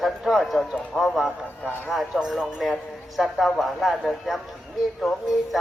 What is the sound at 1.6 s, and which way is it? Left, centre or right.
Speech, left.